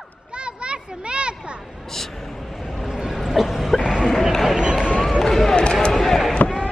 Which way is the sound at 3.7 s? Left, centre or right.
Right.